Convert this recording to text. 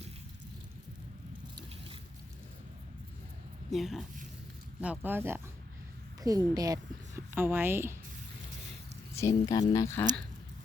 เนี่ยค่ะ เราก็จะ ผึ่งแดดเอาไว้ เช่นกันนะคะ